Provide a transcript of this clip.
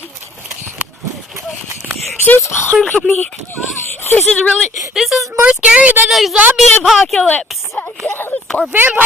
She's following me. This is more scary than a zombie apocalypse. Or vampire.